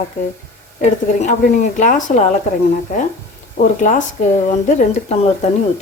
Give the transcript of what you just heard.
எடுத்துக்கிறீங்க. அப்படி நீங்கள் கிளாஸில் அளக்குறீங்கனாக்கா ஒரு கிளாஸுக்கு வந்து 2 டம்ளர் தண்ணி ஊற்று.